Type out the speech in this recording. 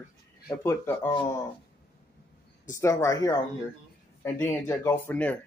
and put the stuff right here on here, and then just go from there.